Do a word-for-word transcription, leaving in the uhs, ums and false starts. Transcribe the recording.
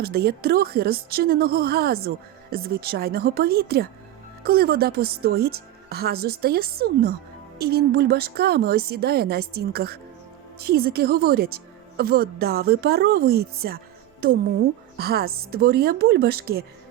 Є трохи розчиненого газу, звичайного повітря. Коли вода постоїть, газу стає сумно, і він бульбашками осідає на стінках. Фізики говорять, вода випаровується, тому газ створює бульбашки.